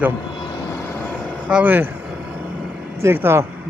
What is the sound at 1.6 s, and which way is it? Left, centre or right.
Vehicle, right.